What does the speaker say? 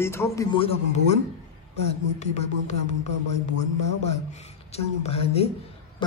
ធំពី1ដល់9បាទ1 2 3 4 5 6 7 8 9មកបាទអញ្ចឹងខ្ញុំបង្ហាញនេះ។